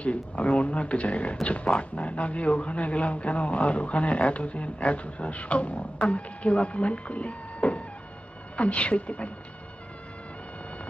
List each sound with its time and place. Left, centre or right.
0.0 s speech: left